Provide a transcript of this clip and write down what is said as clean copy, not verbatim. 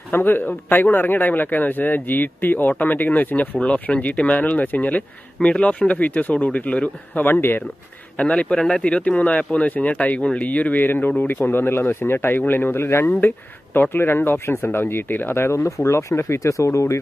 നമുക്ക് ടൈഗൂൺ ഇറങ്ങിയ ടൈമിലൊക്കെ എന്ന് വെച്ച് കഴിഞ്ഞാൽ GT automatic എന്ന് വെച്ച് കഴിഞ്ഞാൽ ഫുൾ ഓപ്ഷനും GT manual എന്ന് വെച്ച് കഴിഞ്ഞാൽ മിഡിൽ ഓപ്ഷന്റെ ഫീച്ചേഴ്സോട് കൂടിയിട്ടുള്ളൊരു വണ്ടിയായിരുന്നു. എന്നാൽ ഇപ്പോൾ 2023 ആയപ്പോൾ എന്ന് വെച്ച് കഴിഞ്ഞാൽ ടൈഗൂണിൽ ഈ ഒരു വേരിയൻറ്റോട് കൂടി കൊണ്ടുവന്നില്ലെന്ന് വെച്ച് കഴിഞ്ഞാൽ ടൈഗൂണിൽ ഇനി മുതൽ ടോട്ടൽ രണ്ട് ഓപ്ഷൻസ് ഉണ്ടാവും GTയിൽ. അതായത് ഒന്ന് ഫുൾ ഓപ്ഷന്റെ ഫീച്ചേഴ്സോട് കൂടി.